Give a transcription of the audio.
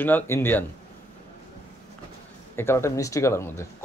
Original Indian, এই কালারটা মিষ্টি কালার মধ্যে।